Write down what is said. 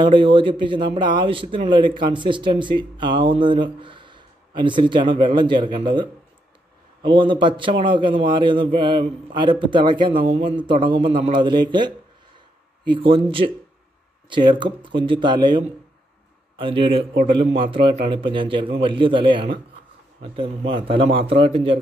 അങ്ങോട്ട് യോജിപ്പിച്ച് നമ്മുടെ ആവശ്യത്തിനുള്ള ഒരു കൺസിസ്റ്റൻസി ആവുന്നതിന് അനുസരിച്ചാണ് വെള്ളം ചേർക്കേണ്ടത്. അപ്പോൾ ഒന്ന് പച്ചമണമൊക്കെ ഒന്ന് മാറി ഒന്ന് അരപ്പ് തിളയ്ക്കാൻ തുടങ്ങുമ്പോൾ നമ്മളതിലേക്ക് ഈ കൊഞ്ച് ചേർക്കും. കൊഞ്ച് തലയും അതിന്റെ ഒരു ഉടലും മാത്രമായിട്ടാണ് ഇപ്പം ഞാൻ ചേർക്കുന്നത്. വലിയ തലയാണ്, മറ്റേ തല മാത്രമായിട്ടും ചേർക്കാം.